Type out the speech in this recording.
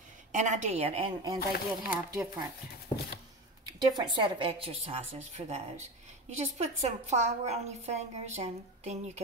And I did, and they did have different set of exercises for those. You just put some flour on your fingers and then you can.